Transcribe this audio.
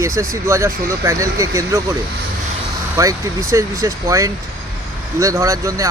SSC 2016 প্যানেলকে কেন্দ্র করে কয়েকটি বিশেষ বিশেষ পয়েন্ট তুলে ধরার জন্য।